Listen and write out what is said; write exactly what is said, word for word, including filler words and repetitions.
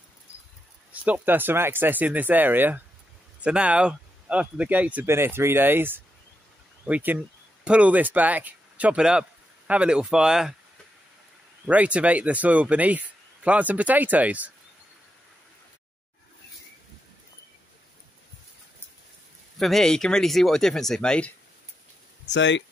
Stopped us from accessing this area. So now, after the goats have been here three days, we can pull all this back, chop it up, have a little fire, rotivate the soil beneath, plant some potatoes. From here, you can really see what a difference they've made. So